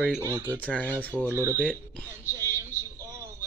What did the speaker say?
On Good Times for a little bit.